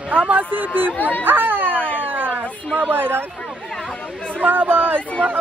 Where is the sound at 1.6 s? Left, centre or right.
Left.